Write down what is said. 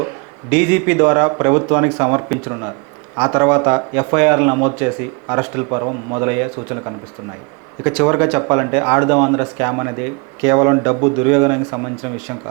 DGP ద్వారా ప్రభుత్వానికి సమర్పించనున్నారు. ఆ తర్వాత ఎఫ్ఐఆర్లు నమోదు చేసి అరెస్టుల పర్వం మొదలయ్యే సూచనలు కనిపిస్తున్నాయి. ఇక చివరిగా చెప్పాలంటే ఆడుదాం ఆంధ్ర స్కామ్ అనేది కేవలం డబ్బు దుర్వినియోగానికి సంబంధించిన విషయం కాదు.